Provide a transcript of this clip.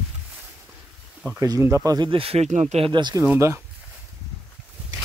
Acredito que não dá pra ver defeito na terra dessa aqui não, dá?